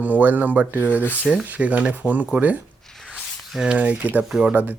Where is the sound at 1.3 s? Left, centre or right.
Right.